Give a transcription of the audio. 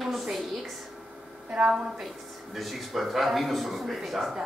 1 pe x era 1 pe x. Deci x pătrat minus 1 pe x, da? Da.